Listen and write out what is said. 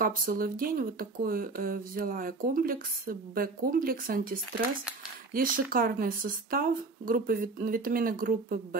Капсулы в день. Вот такой взяла я комплекс, Б-комплекс, антистресс. Здесь шикарный состав, витамины группы В.